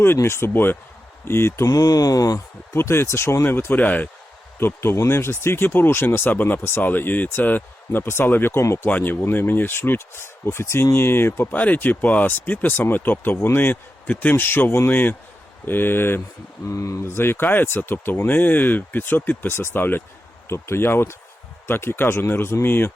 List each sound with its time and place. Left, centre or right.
0.0 s speech: left
1.6 s speech: left
2.7 s speech: left
4.6 s speech: left
8.9 s speech: left
16.6 s speech: left